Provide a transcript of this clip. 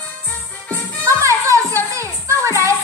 拢爱做生理，佗位来？